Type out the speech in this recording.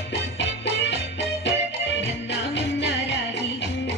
नन्ना मुन्ना राही हूँ।